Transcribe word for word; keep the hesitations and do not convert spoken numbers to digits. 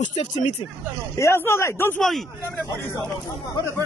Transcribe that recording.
Safety meeting. He has no right. Don't worry.